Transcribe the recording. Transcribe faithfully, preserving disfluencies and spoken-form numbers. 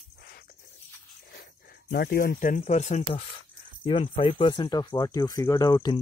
Not even ten percent of, even five percent of what you figured out in.